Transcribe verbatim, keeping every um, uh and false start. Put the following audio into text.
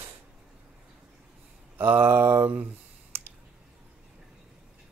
Um.